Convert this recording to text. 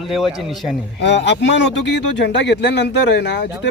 देवाची निशाणी. अपमान होतो की तो झेंडा घेतल्यानंतर आहे ना जिथे.